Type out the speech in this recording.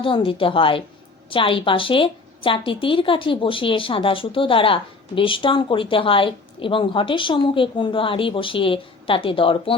দিতে হয়। চারিপাশে চারটি তীরকাঠি বসিয়ে সাদা সুতো দ্বারা বেষ্টন করিতে হয় এবং ঘটের সম্মুখে কুণ্ডহাড়ি বসিয়ে তাতে দর্পণ।